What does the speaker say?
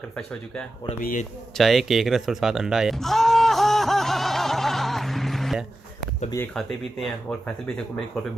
Fresh हो चुका है और अभी ये चाय, केक रस और साथ अंडा आया है, तो अभी ये खाते पीते हैं। और फैसल भी देखो मेरी कॉल पे।